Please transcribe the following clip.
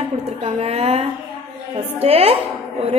கொடுத்துருக்காங்க? ஃபஸ்ட்டு ஒரு